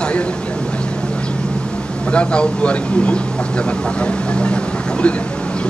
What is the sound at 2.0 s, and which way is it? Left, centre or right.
Speech, centre.